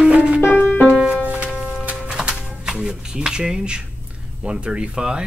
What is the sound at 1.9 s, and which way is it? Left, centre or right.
Music, centre.